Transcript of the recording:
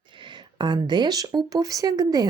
А де ж у повсякденному?